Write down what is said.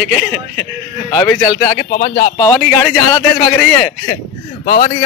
अभी चलते आगे। पवन की गाड़ी ज्यादा तेज भाग रही है, पवन की।